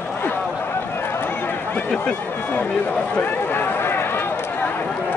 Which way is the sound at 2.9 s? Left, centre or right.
Left.